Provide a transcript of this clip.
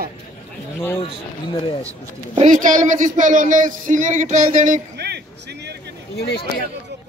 Manoj winner है इस कुश्ती के। फ्री स्टाइल में जिस पहलवान ने सीनियर की ट्रायल देनी। यूनिवर्सिटी।